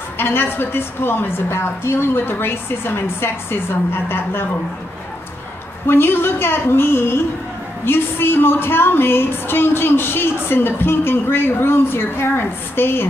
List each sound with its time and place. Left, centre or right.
0.2 s a woman's voice: left
5.9 s a woman's voice: left